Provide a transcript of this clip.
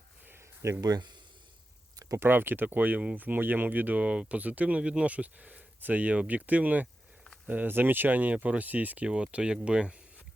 Якби поправки такої в моєму відео позитивно відношусь. Це є об'єктивне замічання по-російськи. От, то якби.